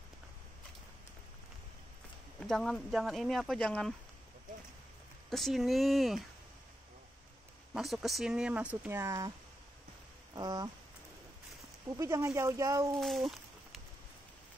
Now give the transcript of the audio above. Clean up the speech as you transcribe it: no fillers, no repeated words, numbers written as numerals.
Jangan ini apa, jangan ke sini. Masuk ke sini maksudnya. Pupi jangan jauh-jauh.